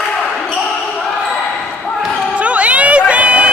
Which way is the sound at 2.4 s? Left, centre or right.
Right.